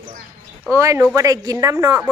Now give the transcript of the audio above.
โอ้ย หนูบ่ได้กินนำเนาะ